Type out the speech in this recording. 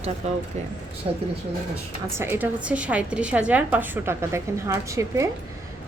টাকা, ওকে। 37,500। আচ্ছা, এটা হচ্ছে 37,500 টাকা। দেখেন হার্ট শেপে।